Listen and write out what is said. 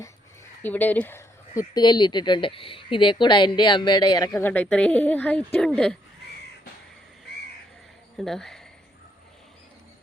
ഇവിടെ ഒരു കുത്തുകല്ലിട്ടിട്ടുണ്ട്. ഇതേ കൂടെ എന്റെ അമ്മയുടെ ഇറക്കം കണ്ടോ, ഇത്രയും ഹൈറ്റുണ്ട് കണ്ടോ.